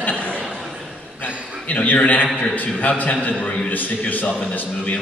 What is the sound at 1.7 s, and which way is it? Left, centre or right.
A man's voice, left.